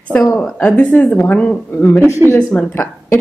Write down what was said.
So this is one miraculous mantra. It